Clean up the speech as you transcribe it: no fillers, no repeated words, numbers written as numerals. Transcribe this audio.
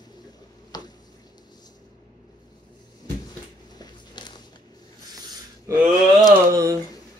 Oh.